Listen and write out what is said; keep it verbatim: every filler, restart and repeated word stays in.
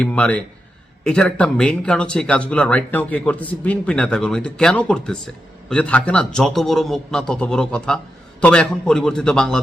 মারে। এটার একটা মেইন কারণ হচ্ছে এই কাজগুলো রাইট now কে করতেছে? বিএনপি নেতাকর্মী। কিন্তু কেন করতেছে? ওই যে থাকে না, যত বড় মুখ না তত বড় কথা। তবে এখন পরিবর্তিত বাংলাদেশ।